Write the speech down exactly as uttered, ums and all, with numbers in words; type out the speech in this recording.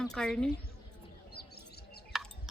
Ng karne.